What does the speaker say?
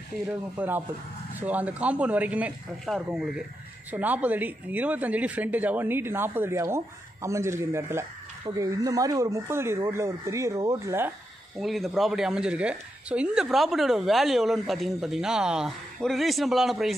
20, 30, 40. So அந்த compound வரைக்குமே கரெக்டாக இருக்கும் உங்களுக்கு. ஸோ 40 அடி, 25 அடி ஃப்ரண்டேஜாகவும் நீட்டு 40 அடியாகவும் அமைஞ்சிருக்கு இந்த இடத்துல. ஓகே, இந்த மாதிரி ஒரு 30 அடி ரோட்டில், ஒரு பெரிய ரோட்டில் உங்களுக்கு இந்த ப்ராப்பர்ட்டி அமைஞ்சிருக்கு. ஸோ இந்த ப்ராப்பர்ட்டியோட வேல்யூ எவ்வளோன்னு பார்த்தீங்கன்னா ஒரு ரீசனபிளான ப்ரைஸ்.